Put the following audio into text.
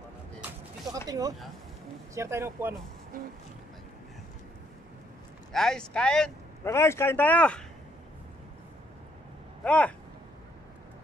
Dito kating oh. Share tayo ng upuan oh. Guys, kain! Tara guys, kain tayo. Ah!